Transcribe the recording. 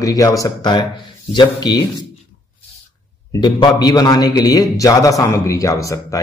की आवश्यकता है, जबकि डिब्बा बी बनाने के लिए ज्यादा सामग्री की आवश्यकता है।